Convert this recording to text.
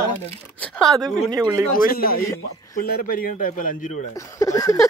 അത് പിന്നെ ഉള്ളിൽ പോയി. പിള്ളേരെ പരിഗണന ടൈപ്പല്ല 5 രൂപ.